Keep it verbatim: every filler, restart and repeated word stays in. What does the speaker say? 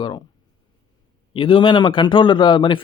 வரும். எதுவுமே நம்ம கண்ட்ரோல் இல்லாத மாதிரி.